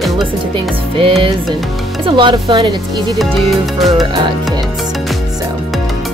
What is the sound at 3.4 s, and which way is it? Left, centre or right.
Music, centre.